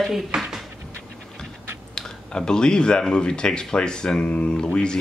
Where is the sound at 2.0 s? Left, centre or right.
Centre.